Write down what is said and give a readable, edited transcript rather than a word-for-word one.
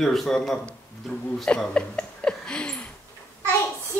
Что одна в другую вставлена.